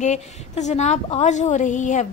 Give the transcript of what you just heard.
तो जनाब आज हो रही है।